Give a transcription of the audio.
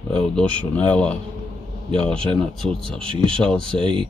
Evo, došao Nela, ja, žena, curca, šišao se i